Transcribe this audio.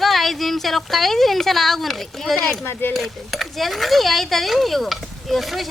5 నిమిషాలు, ఒక్క 5 నిమిషాలు ఆగుండ్రి. ఇగో. జల్దీ అవుతుంది. జల్దీ అవుతుంది. ఇగో ఇగో చూసి.